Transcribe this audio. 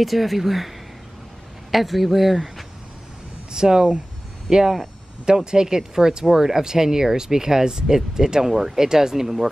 It's everywhere. Everywhere. So, yeah, don't take it for its word of 10 years because it don't work. It doesn't even work.